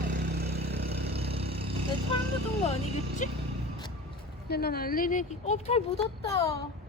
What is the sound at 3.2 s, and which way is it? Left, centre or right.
Speech, left.